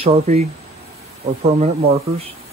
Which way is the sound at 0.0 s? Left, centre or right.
Right.